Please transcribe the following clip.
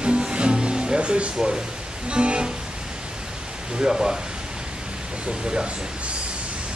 Essa é a história do Rio Abaixo, com suas variações.